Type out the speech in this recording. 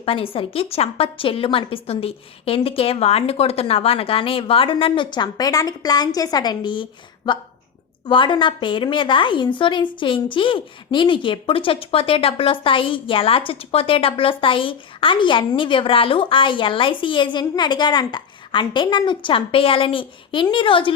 అనేసరికి చెంప చెల్లుమనిపిస్తుంది. ఎందుకే వాడిని కొడుతున్నావా అనగానే, వాడు నన్ను చంపేయడానికి ప్లాన్ చేశాడండి. వాడు నా పేరు మీద ఇన్సూరెన్స్ చేయించి నేను ఎప్పుడు చచ్చిపోతే డబ్బులు వస్తాయి, ఎలా చచ్చిపోతే డబ్బులు వస్తాయి అని అన్ని వివరాలు ఆ ఎల్ఐసి ఏజెంట్ని అడిగాడంట. అంటే నన్ను చంపేయాలని ఇన్ని రోజులు.